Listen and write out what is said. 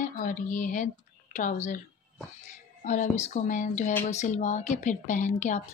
और ये है ट्राउज़र। और अब इसको मैं जो है वो सिलवा के फिर पहन के आप।